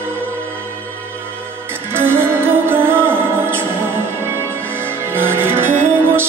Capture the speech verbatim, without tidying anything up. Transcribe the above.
그땐 꼭 안아줘. 많이 보고.